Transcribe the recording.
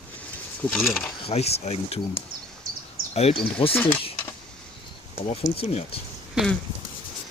Guck hier, Reichseigentum. Alt und rostig, aber funktioniert.